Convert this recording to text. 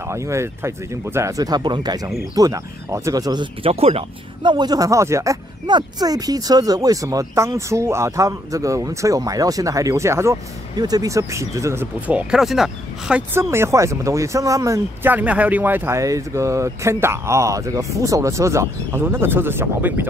啊，因为太子已经不在了，所以他不能改成5吨啊。哦，这个就是比较困扰。那我也就很好奇啊，哎，那这一批车子为什么当初啊，他这个我们车友买到现在还留下来？他说，因为这批车品质真的是不错，开到现在还真没坏什么东西。像他们家里面还有另外一台这个 Kenda 啊，这个扶手的车子啊，他说那个车子小毛病比较。